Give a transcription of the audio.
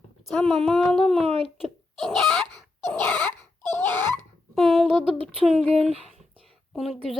Tamam, ağlama artık. Ağladı bütün gün. Onu güzel.